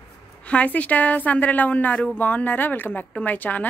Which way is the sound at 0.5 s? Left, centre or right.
Left.